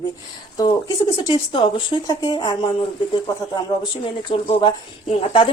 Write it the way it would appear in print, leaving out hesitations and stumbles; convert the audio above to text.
তো কিছু কিছু টিপস তো অবশ্যই থাকে, আর ময় মুরব্বীদের কথা তো আমরা অবশ্যই মেনে চলবো বা তাদের।